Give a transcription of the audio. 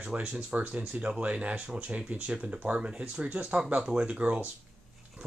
Congratulations, first NCAA National Championship in department history. Just talk about the way the girls